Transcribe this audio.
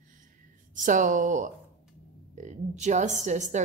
So justice,